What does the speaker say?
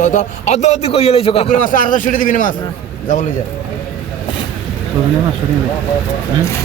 অত অত কইয়ে লাইছো। মাছ 800 দিবি না মাছ, যা বলি যা।